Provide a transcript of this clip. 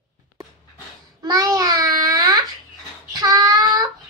माया थाव।